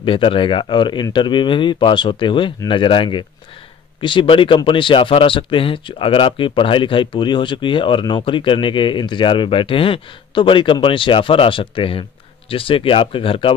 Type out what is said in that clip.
बेहतर रहेगा और इंटरव्यू में भी पास होते हुए नजर आएंगे। किसी बड़ी कंपनी से ऑफर आ सकते हैं। अगर आपकी पढ़ाई लिखाई पूरी हो चुकी है और नौकरी करने के इंतजार में बैठे हैं तो बड़ी कंपनी से ऑफर आ सकते हैं, जिससे कि आपके घर का।